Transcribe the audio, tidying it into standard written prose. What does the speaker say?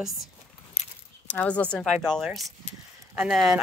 That was less than $5. And then